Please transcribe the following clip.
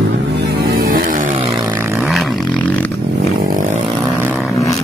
(no speech)